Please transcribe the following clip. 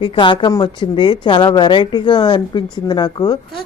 ఈ కాకమ్మ వచ్చింది. చాలా వెరైటీగా అనిపించింది నాకు.